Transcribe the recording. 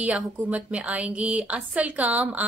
या हुकूमत में आएंगी। असल काम।